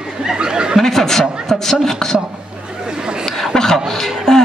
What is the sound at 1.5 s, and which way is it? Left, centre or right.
Beatboxing, centre.